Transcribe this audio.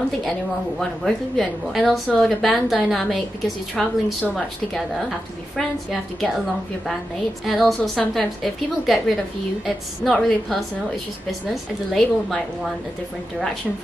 Think anyone would want to work with you anymore. And also the band dynamic, because you're traveling so much together, you have to be friends, you have to get along with your bandmates. And also sometimes if people get rid of you, it's not really personal, it's just business, and the label might want a different direction.